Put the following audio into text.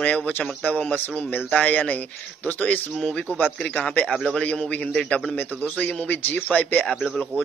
उन्हें वो चमकता हुआ मशरूम मिलता है या नहीं। दोस्तों इस मूवी को बात करें कहाँ पे अवेलेबल है ये मूवी हिंदी डब्ड में, तो दोस्तों ये मूवी ZEE5 पे अवेलेबल हो।